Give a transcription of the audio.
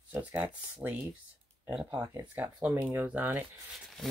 So it's got sleeves and a pocket. It's got flamingos on it. And